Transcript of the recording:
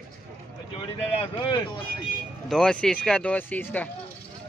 280 इसका, 280 इसका।